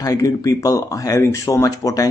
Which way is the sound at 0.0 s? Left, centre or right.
Left.